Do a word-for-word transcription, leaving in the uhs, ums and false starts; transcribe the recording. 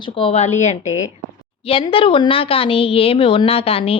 ఉంచుకోవాలి అంటే ఎందరు ఉన్నా కానీ, ఏమి ఉన్నా కానీ.